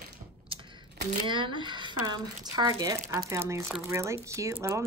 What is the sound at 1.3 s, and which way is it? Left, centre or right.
Speech, right.